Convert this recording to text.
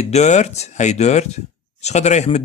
Dirt، هي dirt، ايش قد رايح من؟